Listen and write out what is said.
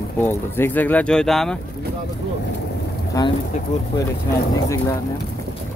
Bo'ldi. Zigzaglar joyidami? Qani bitta ko'rib qo'yaylik, mana zigzaglarni ham.